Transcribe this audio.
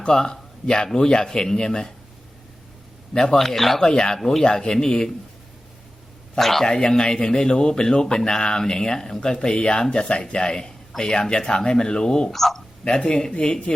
ก็อยากรู้อยากเห็นใช่ไหม แล้วพอเห็นแล้วก็อยากรู้อยากเห็นอีก ใส่ใจยังไงถึงได้รู้เป็นรูปเป็นนามอย่างเงี้ย มันก็พยายามจะใส่ใจ พยายามจะทำให้มันรู้ แล้วที่